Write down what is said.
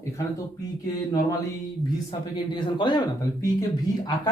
এখানে তো P K normally V সাপেক্ষে ইন্টিগ্রেশন করা যাবে না, তাহলে P K V আকারে।